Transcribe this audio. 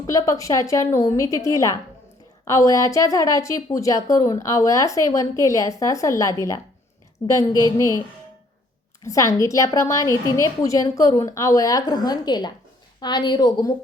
शुक्ल पक्षाच्या नवमी तिथीला आवळ्याच्या झाडाची पूजा करून आवळा सेवन केल्याचा सल्ला दिला. गंगेने सांगितल्याप्रमाणे तिने पूजन करून आवळा ग्रहण केला आणि रोगमुक्त.